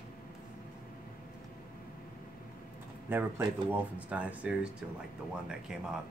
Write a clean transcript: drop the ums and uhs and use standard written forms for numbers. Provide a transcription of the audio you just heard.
Never played the Wolfenstein series till like the one that came out.